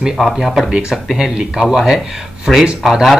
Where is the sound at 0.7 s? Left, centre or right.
Centre.